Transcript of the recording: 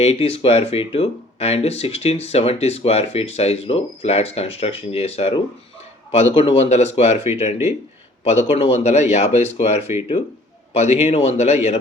80 square feet and 1670 square feet సైజులో flats construction చేశారు. 1100 square feet అండి, 1150 square feet, 1580.